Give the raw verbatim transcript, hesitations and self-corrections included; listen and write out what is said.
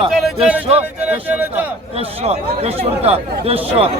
দেড়শো, দেড়শো, দেড়শো, দেড়শো টাকা, দেড়শো।